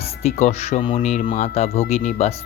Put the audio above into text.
আস্তিকস্য মুনির মাতা ভগিনী।